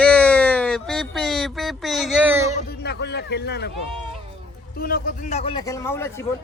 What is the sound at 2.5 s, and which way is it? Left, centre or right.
A man's voice, left.